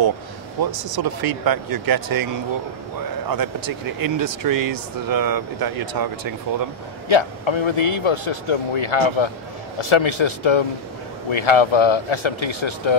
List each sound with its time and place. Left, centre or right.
0.6 s speech: right
3.3 s speech: right
7.1 s a man's voice: left